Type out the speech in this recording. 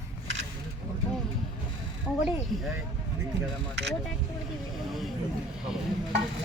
ಹೊಡಿ.